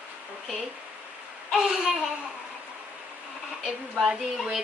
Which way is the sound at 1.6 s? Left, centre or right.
Centre.